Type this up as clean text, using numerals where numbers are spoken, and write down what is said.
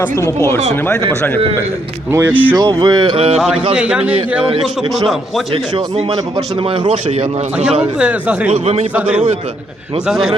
Поверсі. Не маєте бажання купити? Ну, якщо ви покажете ні, мені, я вам просто продам. Хочете? Якщо, ну, в мене, по-перше, немає грошей, я на жаль. Я вам за гривню. Ви мені За гривню. подаруєте? Ну, За гривню.